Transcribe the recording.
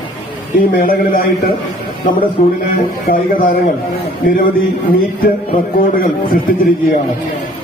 ഈ മേളകളിലായിട്ട് നമ്മുടെ സ്കൂളിലെ കായിക താരങ്ങൾ നിരവധി മീറ്റ് റെക്കോർഡുകൾ സൃഷ്ടിച്ചിരിക്കുകയാണ്.